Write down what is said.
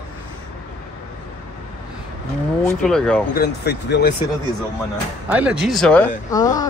Muito legal. O grande defeito dele é ser a diesel, mano. Ah, ele é diesel, é? É. Ah,